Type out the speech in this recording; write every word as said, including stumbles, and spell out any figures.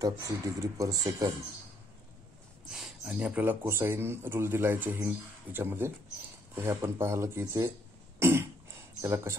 Three degree per second. आणि आपल्याला cosine rule दिला याच्या हिंट याच्यामध्ये. तर हे आपण पाहिलं की इथे याला कशा.